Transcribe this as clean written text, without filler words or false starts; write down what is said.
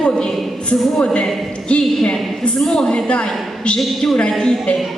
Згоди, втіхи, змоги дай життю радіти.